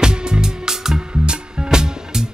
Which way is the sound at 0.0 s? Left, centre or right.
Centre.